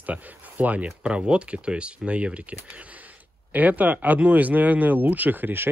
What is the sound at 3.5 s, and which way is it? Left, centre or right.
Speech, right.